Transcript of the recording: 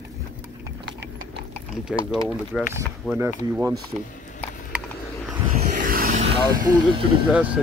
He can go on the grass whenever he wants to. Now I pulled him to the grass.